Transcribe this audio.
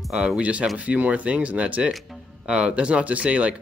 We just have a few more things and that's it. That's not to say like,